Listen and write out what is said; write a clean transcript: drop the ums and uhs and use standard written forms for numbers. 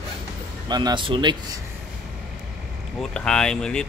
Panasonic hút 20 lít.